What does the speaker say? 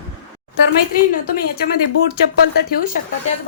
तर मैत्रिणी, तुम्ही याच्यामध्ये बूट चप्पल तर ठेवू शकता. त्याच.